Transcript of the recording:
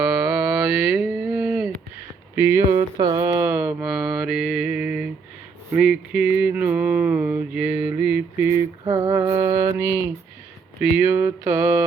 পায়ে প্রিয়তমারে লিখিনু যে লিপিখানি প্রিয়তমারে।